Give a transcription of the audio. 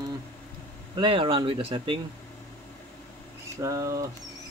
Play around with the setting. So.